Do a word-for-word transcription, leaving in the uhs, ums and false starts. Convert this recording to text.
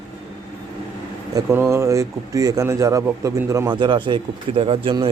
এখনও এই কূপটি এখানে যারা ভক্তবৃন্দরা মাজার আসে এই কূপটি দেখার জন্য।